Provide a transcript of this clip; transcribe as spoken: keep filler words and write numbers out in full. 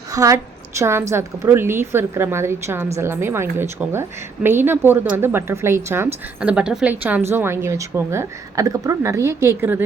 Heart Sam's, அதுக்கப்புறம் leaf இருக்கிற மாதிரி சாம்ஸ் எல்லாமே வாங்கி வச்சுக்கோங்க. மெயினாக போகிறது வந்து பட்டர்ஃப்ளை சாம்ஸ். அந்த பட்டர்ஃப்ளை சாம்ஸும் வாங்கி வச்சுக்கோங்க. அதுக்கப்புறம் நிறைய கேட்குறது.